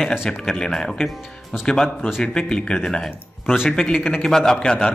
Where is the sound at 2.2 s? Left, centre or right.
Centre.